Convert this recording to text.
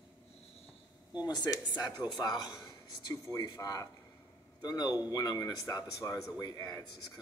One more set, side profile. It's 245. Don't know when I'm gonna stop as far as the weight adds. Just